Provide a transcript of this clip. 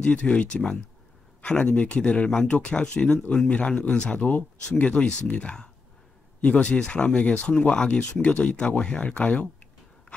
되어 있지만 하나님의 기대를 만족해 할 수 있는 은밀한 은사도 숨겨져 있습니다. 이것이 사람에게 선과 악이 숨겨져 있다고 해야 할까요?